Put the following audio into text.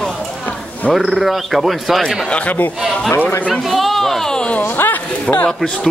Ora, acabou o ensaio? Acabou. Acabou! Vai. Vamos lá pro estúdio.